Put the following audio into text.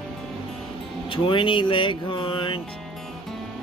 20 Leghorns.